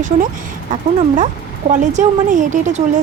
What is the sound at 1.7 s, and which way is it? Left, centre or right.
Speech, right.